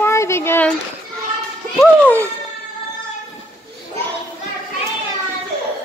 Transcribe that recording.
Again. Woo!